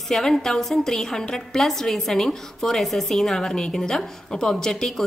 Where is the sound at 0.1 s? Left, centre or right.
Centre.